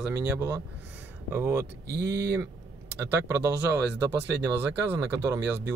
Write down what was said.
Не было. Вот. И так продолжалось до последнего заказа, на котором я сбил.